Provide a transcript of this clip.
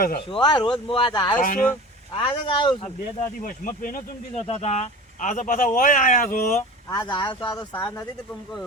શું આ રોજ હું આજ આવ્યો છું, આજ જ આવ્યો છું. આ બે દાદી વશમાં પેને ચૂંટી જતા હતા, આજે પાછા ઓય આયા છો. આજ આવ્યો છું, આ તો સાર નથી તે પણ.